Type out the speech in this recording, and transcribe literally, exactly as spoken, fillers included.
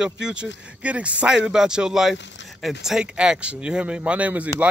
Your future. Get excited about your life and take action. You hear me? My name is Eli.